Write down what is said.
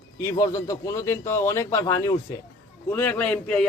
ই পর্যন্ত কোনোদিন তো অনেকবার পানি উঠছে, কোনো একলা এমপি।